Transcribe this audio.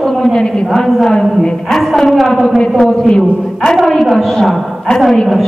Mondja neki gazdáljuk meg, ezt tanuljátok meg, Tóth fiú, ez a igazság, ez a igazság.